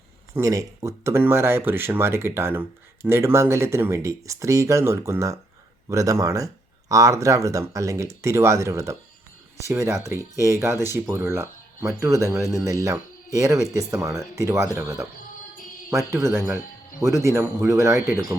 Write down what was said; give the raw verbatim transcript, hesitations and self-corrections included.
ഇങ്ങനെ ഉത്തമന്മാരായ പുരുഷന്മാരെ കിട്ടാനും നെടുമാംഗല്യത്തിനും വേണ്ടി സ്ത്രീകൾ നോൽക്കുന്ന വ്രതമാണ് ആർദ്രവ്രതം അല്ലെങ്കിൽ തിരുവാതിര വ്രതം. ശിവരാത്രി, ഏകാദശി പോലുള്ള മറ്റു വ്രതങ്ങളിൽ നിന്നെല്ലാം ഏറെ വ്യത്യസ്തമാണ് തിരുവാതിര വ്രതം. മറ്റു വ്രതങ്ങൾ ഒരു ദിനം മുഴുവനായിട്ടെടുക്കും.